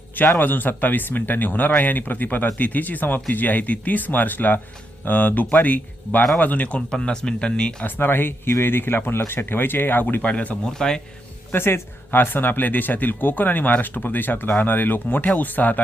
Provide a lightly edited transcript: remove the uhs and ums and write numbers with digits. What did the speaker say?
4 वाजून 27 मिनिटांनी होणार आहे आणि प्रतिपदा तिथीची समाप्ती जी आहे ती 30 मार्चला दुपारी 12 वाजून 49 मिनिटांनी असणार आहे. ही वेळ देखील आपण लक्षात ठेवायची आहे. हा गुढीपाडव्याचा मुहूर्त आहे. तसेच हा सण आपल्या देशातील कोकण आणि महाराष्ट्र प्रदेशात राहणारे लोक मोठ्या उत्साहात.